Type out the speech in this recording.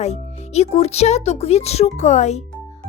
І курчаток відшукай.